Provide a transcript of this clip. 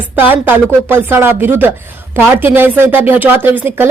ભેસ્તાન, તાલુકો પલસાણા વિરુદ્ધ ભારતીય ન્યાય સંહિતા 2023ની કલમ.